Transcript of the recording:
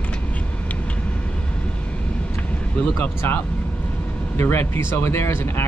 We look up top, the red piece over there is an